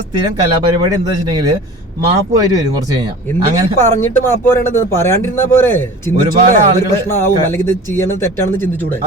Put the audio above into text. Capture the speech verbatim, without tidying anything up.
സ്ഥിരം കലാപരിപാടി എന്താ വെച്ചിട്ടുണ്ടെങ്കിൽ മാപ്പുമായിട്ട് വരും കുറച്ച് കഴിഞ്ഞാൽ. എന്തിനാ ഈ പറഞ്ഞിട്ട് മാപ്പ് പറയണത്? പറയാണ്ടിരുന്നാ പോരെ? ചിന്തിച്ചൂടെ? ഇതൊരു ഒരുപാട് ആളുകള് പ്രശ്നമാവും, അല്ലെങ്കിൽ ഇത് ചെയ്യണത് തെറ്റാണെന്ന് ചിന്തിച്ചൂടെ?